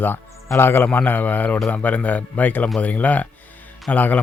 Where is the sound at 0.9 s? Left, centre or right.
Left.